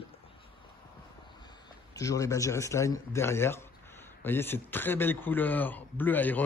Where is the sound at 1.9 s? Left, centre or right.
Centre.